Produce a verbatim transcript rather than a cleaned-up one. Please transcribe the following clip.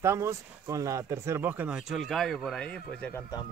Estamos con la tercera voz que nos echó el gallo por ahí, pues ya cantamos.